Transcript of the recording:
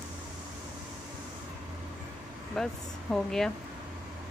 बस हो गया।